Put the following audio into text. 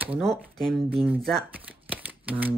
この天秤座漫